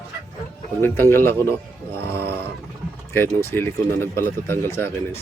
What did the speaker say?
Pag nagtanggal ako, no, kahit nung silicone na nagbalat at tanggal sa akin is